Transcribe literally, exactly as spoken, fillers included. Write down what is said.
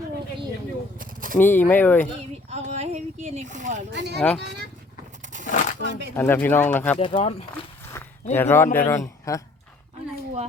มีอีกไหมเอ่ย เอาไว้ให้พี่กี้ในครัวลูก เอา อันนี้พี่น้องนะครับ เดือดร้อน เดี๋ยวร้อนเดี๋ยวร้อนฮะ เอาให้วัว